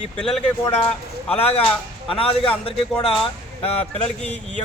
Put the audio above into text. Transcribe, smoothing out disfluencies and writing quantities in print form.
ఈ పిల్లలకి కూడా అలాగా అనాదిగా అందరికీ కూడా పిల్లలకి ఈ.